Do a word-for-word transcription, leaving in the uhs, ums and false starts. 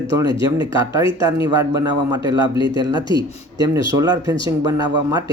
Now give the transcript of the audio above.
ધોરણે જેમને કાંટાળી તારની વાડ બનાવવા માટે લાભ લીધેલ નથી, તેમને સોલાર ફેન્સિંગ બનાવવા માટે.